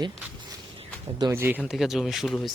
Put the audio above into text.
একদম যে এখান থেকে জমি শুরু হয়েছে।